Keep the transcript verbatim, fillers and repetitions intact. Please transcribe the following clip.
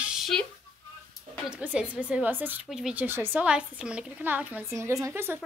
Junto com vocês, se você gosta desse tipo de vídeo, deixa o seu like, se inscreva aqui no canal, ativa o sininho das notificações.